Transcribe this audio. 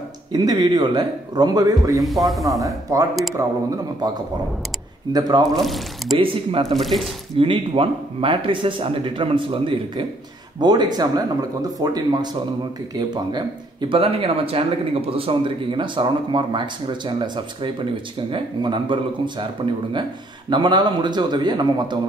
இந்த வீடியோவில் ரொம்பவே ஒரு இம்பார்ட்டண்டான part B problem வந்து நம்ம பார்க்க போகிறோம். இந்த problem basic mathematics unit 1 matrices and டிட்டர்மினன்ட்ஸில் வந்து இருக்குது. போர்டு எக்ஸாமில் நம்மளுக்கு வந்து 14 மார்க்ஸ் வந்து நம்மளுக்கு கேட்பாங்க. இப்போ தான் நீங்கள் நம்ம சேனலுக்கு நீங்கள் புதுசாக வந்திருக்கீங்கன்னா சரவணகுமார் மேக்ஸுங்கிற சேனலை சப்ஸ்கிரைப் பண்ணி வச்சுக்கோங்க. உங்கள் நண்பர்களுக்கும் ஷேர் பண்ணி விடுங்க. நம்மளால் முடிஞ்ச உதவியை நம்ம மற்றவங்களுக்கு.